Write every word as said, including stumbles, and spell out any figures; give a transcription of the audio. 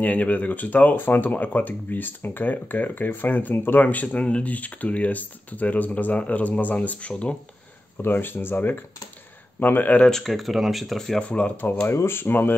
Nie, nie będę tego czytał. Phantom Aquatic Beast. Okej, okej, okej. Fajny ten, podoba mi się ten liść, który jest tutaj rozmazany z przodu. Podoba mi się ten zabieg. Mamy ereczkę, która nam się trafiła full artowa już. Mamy.